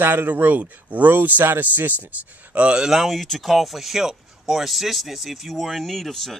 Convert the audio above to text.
Side of the road, roadside assistance, allowing you to call for help or assistance if you were in need of such.